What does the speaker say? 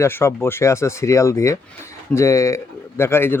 সব বসে আছে সিরিয়াল দিয়ে, যে দেখা এই যে।